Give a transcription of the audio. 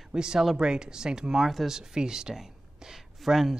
We celebrate St. Martha's feast day. Friends,